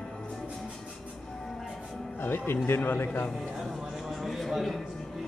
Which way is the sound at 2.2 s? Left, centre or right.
Left.